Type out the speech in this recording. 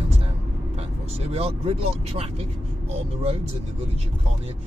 Downtown Paphos. Here we are, gridlock traffic on the roads in the village of Chania.